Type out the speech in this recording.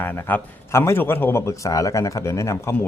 นะครับทำไม่ถูกก็โทรมาปรึกษาแล้วกันนะครับ เดี๋ยวแนะนำข้อมูล